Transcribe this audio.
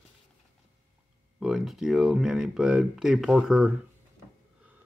William Steele, Manny Budd, Dave Parker.